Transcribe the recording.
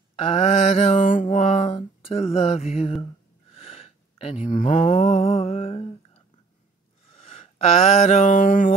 I don't want to love you anymore. I don't.